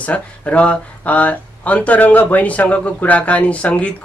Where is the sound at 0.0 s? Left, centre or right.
Centre.